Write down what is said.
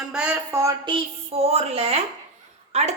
Number 44ல். அடுத்த.